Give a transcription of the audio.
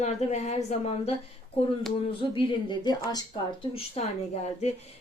Ve her zamanda korunduğunuzu bilin dedi. Aşk kartı 3 tane geldi.